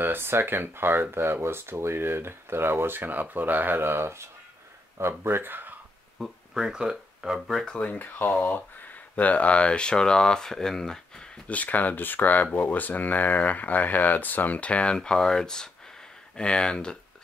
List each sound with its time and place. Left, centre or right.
0.0 s speech: right
6.1 s speech: centre
7.4 s speech: centre
7.7 s speech: left; by 11.2 s centre
11.4 s speech: left